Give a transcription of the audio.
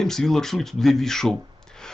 Віллард Шульц туди ввійшов.